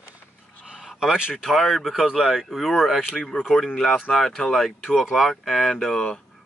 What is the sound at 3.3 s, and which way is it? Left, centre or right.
Speech, left.